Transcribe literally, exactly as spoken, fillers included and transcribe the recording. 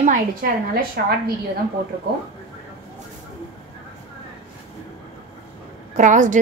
ஆயிடுச்சு, அதனால short video தான் போட்டிருக்கோம். கிராஸ்.